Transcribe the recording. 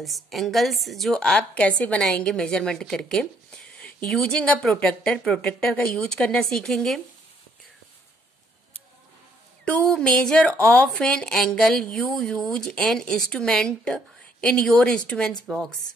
Angles जो आप कैसे बनाएंगे मेजरमेंट करके। Using a protractor, protractor का यूज करना सीखेंगे। To measure of an angle you use an instrument in your instruments box.